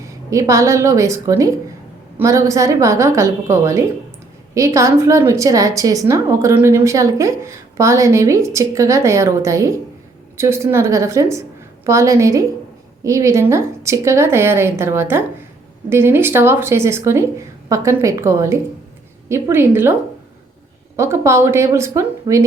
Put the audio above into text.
ఈ పాలల్లో వేసుకొని మరొకసారి బాగా కలుపుకోవాలి. ఈ cornflour mixture add చేసిన ఒక 2 నిమిషాలకే పాలు అనేవి చిక్కగా తయారవుతాయి. చూస్తున్నారు కదా ఫ్రెండ్స్, పాలు అనేది ఈ విధంగా చిక్కగా తయారైన తర్వాత దీనిని స్టవ్ ఆఫ్ చేసేసుకొని పక్కన పెట్టుకోవాలి. ఇప్పుడు ఇందులో ఒక పావు టేబుల్ స్పూన్.